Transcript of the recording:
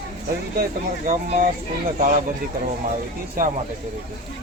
રાજેશભાઈ, તમારા ગામમાં સ્કૂલને તાળાબંધી કરવામાં આવી હતી, શા માટે કરી હતી?